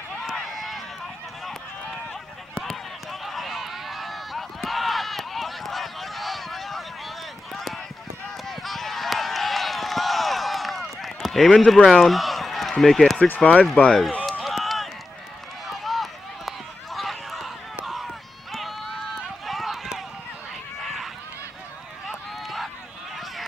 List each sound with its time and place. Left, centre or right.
0.3 s run: centre
2.5 s run: centre
8.5 s a sound: centre
13.2 s speech: centre
14.4 s run: centre
18.5 s run: centre
20.8 s a sound: centre
22.0 s run: centre